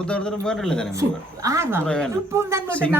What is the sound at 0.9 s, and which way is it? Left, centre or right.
Speech, centre.